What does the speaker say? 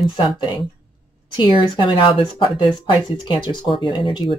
Something. Tears coming out of this Pisces, Cancer, Scorpio energy with